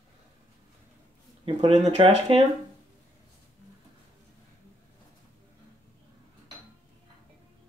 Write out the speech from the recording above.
You put it in the trash can?